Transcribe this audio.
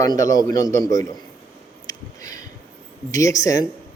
প্রাণঢালা অভিনন্দন রইল। ডিএক্সএন।